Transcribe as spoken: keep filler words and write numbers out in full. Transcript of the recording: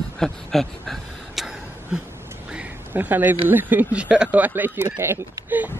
We gaan even lunchen. Oh, I let you hang.